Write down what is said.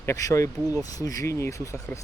Якщо і було в служінні Ісуса Христа.